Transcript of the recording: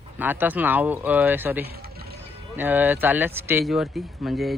आताच नाव, सॉरी, चालल्यात स्टेजवरती म्हणजे.